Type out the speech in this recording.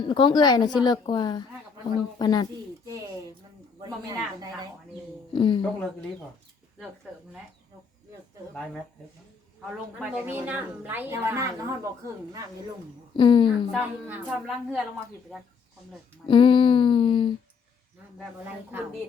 ของเอื้อยน่ะสิเลิกกว่าของปานัด สี่เจมัน บ่มีน้ำเขาอันนี้ ลกเลิกอีหลีพอ เลิกเติมแล้ว เลือกเติม ลายแมทเลิก เอาลงไป มันบ่มีน้ำไหล แต่ว่าน้ำมันฮอดบ่ครึ่งน้ำอยู่ลุ่ม อืม ซ้ำล้างเหือลงมาผิดไปจากความเลิกมัน อืม น้ำ แบบ บ่ไหล คุณดิน